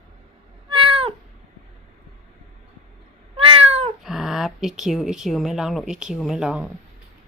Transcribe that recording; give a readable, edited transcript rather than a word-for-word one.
ครับอีคิวอีคิวไม่ร้องลูกอีคิวไม่ร้อง